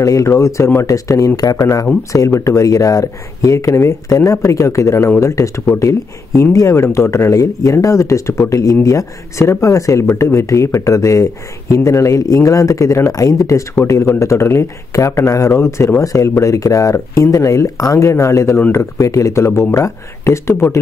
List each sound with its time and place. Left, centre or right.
0.0 s speech: left